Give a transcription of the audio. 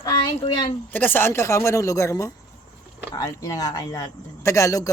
Kain ko yan. Taga saan ka kamo? Anong lugar mo? Kakalit niya nakakain lahat dun. Tagalog ka?